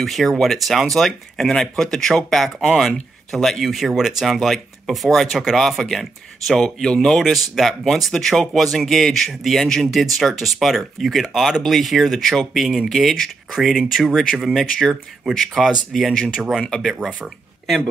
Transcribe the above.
Hear what it sounds like. And then I put the choke back on to let you hear what it sounded like before I took it off again. So you'll notice that once the choke was engaged, the engine did start to sputter. You could audibly hear the choke being engaged, creating too rich of a mixture, which caused the engine to run a bit rougher. And